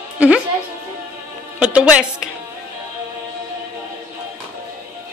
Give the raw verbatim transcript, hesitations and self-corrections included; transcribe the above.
Mm-hmm. With the whisk.